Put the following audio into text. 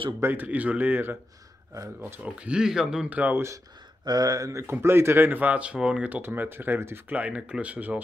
Ook beter isoleren. Wat we ook hier gaan doen trouwens. Een complete renovatie van woningen tot en met relatief kleine klussen zoals